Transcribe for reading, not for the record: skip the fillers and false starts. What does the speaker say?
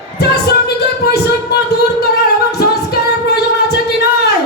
চা শ্রমিকের বৈষম্য দূর করার এবং সংস্কারের প্রয়োজন আছে কি নাই?